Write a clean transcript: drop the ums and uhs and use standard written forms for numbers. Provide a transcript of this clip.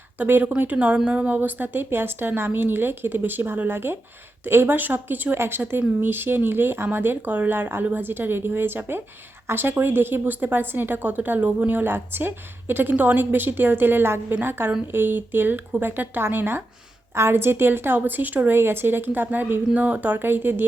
তবে এরকম একটু নরম নরম অবস্থাতেই পেঁয়াজটা নামিয়ে নিলে খেতে বেশি ভালো লাগে। তো এইবার সব কিছু একসাথে মিশিয়ে নিলেই আমাদের করলার আলু ভাজিটা রেডি হয়ে যাবে। আশা করি দেখেই বুঝতে পারছেন এটা কতটা লোভনীয় লাগছে। এটা কিন্তু অনেক বেশি তেল তেলে লাগবে না, কারণ এই তেল খুব একটা টানে না। আর যে তেলটা অবশিষ্ট রয়ে গেছে এটা কিন্তু আপনারা বিভিন্ন তরকারিতে দিয়ে